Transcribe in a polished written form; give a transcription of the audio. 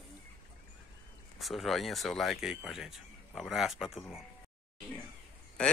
O seu joinha, seu like aí com a gente. Um abraço para todo mundo.